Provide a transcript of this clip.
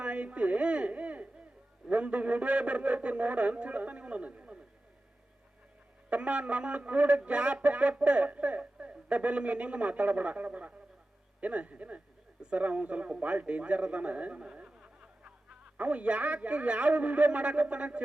ಐತಿ, ಒಂದು ವಿಡಿಯೋ ಬರ್ತೈತಿ ನೋಡ ಅಂತ ಹೇಳ್ತಾನೆ ನೀವು ನನಗೆ. ತಮ್ಮ, ನನ್ನ ಕೂಡ ಗ್ಯಾಪ್ ಕೊಟ್ಟ ಡಬಲ್ ಮೀನಿಂಗ್ ಮಾತಾಡಬೇಡ. ಏನ ಸರ್, ಅವನ್ ಸ್ವಲ್ಪ ಬಾಳ್ ಡೇಂಜರ್ ಅದಾನ. ಅವ ಯಾಕೆ ಯಾವ ವಿಡಿಯೋ ಮಾಡಾಕತ್ತಾನ ಅಂತ.